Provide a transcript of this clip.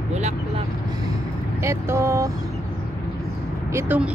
Bulaklak. Ito, itong